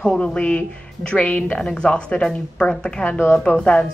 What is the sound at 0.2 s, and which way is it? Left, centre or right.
Speech, left.